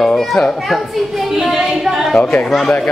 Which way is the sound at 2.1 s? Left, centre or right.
Centre.